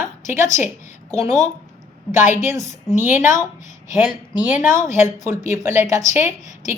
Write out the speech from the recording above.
ঠিক আছে? কোনো গাইডেন্স নিয়ে নাও, হেল্প নিয়ে নাও হেল্পফুল পিপলের কাছে, ঠিক।